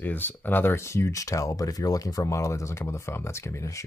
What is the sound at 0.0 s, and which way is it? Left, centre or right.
Speech, left.